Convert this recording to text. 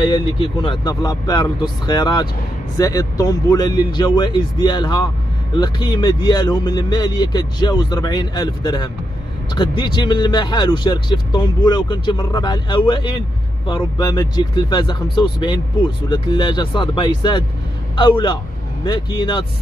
اللي كيكونوا عندنا في La Perle de الصخيرات، زائد الطنبوله اللي الجوائز ديالها القيمة ديالهم المالية كتجاوز 40,000 درهم. تقديتي من المحل وشاركتي في الطنبوله وكنتي من الربعه الأوائل، فربما تجيك تلفازه 75 pouces ولا ثلاجه side by side أو لا ماكينة.